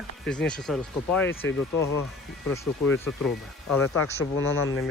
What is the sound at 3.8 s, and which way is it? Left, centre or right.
Speech, left.